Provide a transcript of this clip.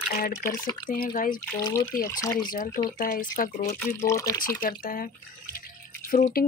Add कर सकते हैं गाइस, बहुत ही अच्छा रिजल्ट होता है इसका, ग्रोथ भी बहुत अच्छी करता है, फ्रूटिंग।